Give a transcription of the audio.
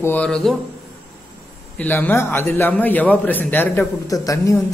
போகிறதும் இல்லாமல், அது இல்லாமல் எவாப்ரேஷன் டைரெக்டாக கொடுத்த தண்ணி வந்து.